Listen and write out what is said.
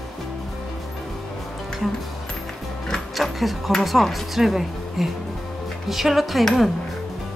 그냥 쫙 해서 걸어서 스트랩에, 예. 이 shallow 타입은.